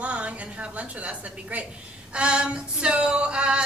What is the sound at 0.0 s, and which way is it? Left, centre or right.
A woman's voice, right.